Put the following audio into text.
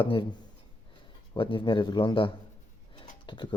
Ładnie w miarę wygląda. To tylko